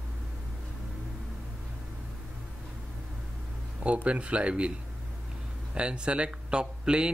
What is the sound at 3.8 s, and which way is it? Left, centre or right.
Speech, right.